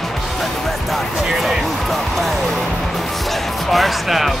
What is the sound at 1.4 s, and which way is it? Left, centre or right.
Basketball bounce, centre.